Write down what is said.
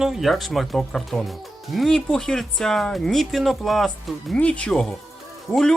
Як шматок картону. Ні пухірця, ні пінопласту, нічого.